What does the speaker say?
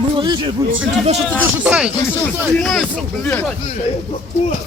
Тебя что ты ожидаешь? Успокойся, блядь.